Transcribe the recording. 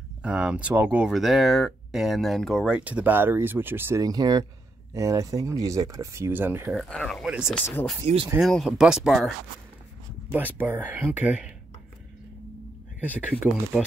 So I'll go over there and then go right to the batteries, which are sitting here. And I think, oh geez, I put a fuse under here. I don't know, what is this? A little fuse panel? A bus bar. Bus bar, okay. I guess it could go on a bus.